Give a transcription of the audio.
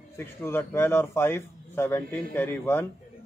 6 2 12 और 5 17, कैरी 1।